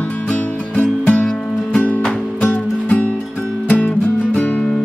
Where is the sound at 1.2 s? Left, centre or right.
Centre.